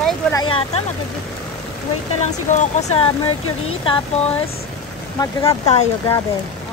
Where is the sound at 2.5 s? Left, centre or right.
Centre.